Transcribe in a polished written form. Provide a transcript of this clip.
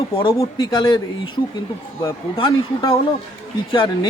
পরবর্তীকালের issue, কিন্তু প্রধান ইস্যুটা হলো টিচার নেই।